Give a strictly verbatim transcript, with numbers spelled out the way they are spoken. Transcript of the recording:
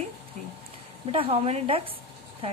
Three. बेटा how many ducks?